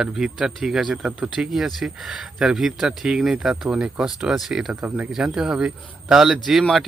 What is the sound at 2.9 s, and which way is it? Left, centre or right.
Speech, right.